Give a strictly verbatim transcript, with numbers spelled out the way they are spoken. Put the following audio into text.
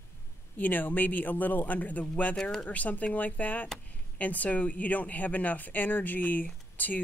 You know, maybe a little under the weather or something like that. And so you don't have enough energy to